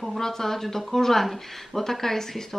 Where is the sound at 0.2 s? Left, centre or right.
Centre.